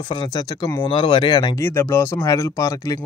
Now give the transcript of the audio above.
Friends അച്ചൊക്കെ Munnar വരികയാണെങ്കിൽ the blossom hydel പാർക്കിലും.